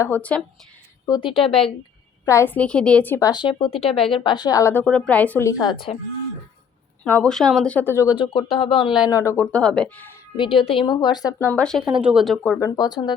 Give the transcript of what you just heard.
হচ্ছে। প্রতিটা bag price লিখে দিয়েছি পাশে, প্রতিটা ব্যাগের পাশে আলাদা করে প্রাইসও লেখা আছে। অবশ্যই আমাদের সাথে যোগাযোগ করতে হবে, অনলাইন অর্ডার করতে হবে। ভিডিওতে imo WhatsApp number, সেখানে যোগাযোগ করবেন। পছন্দ।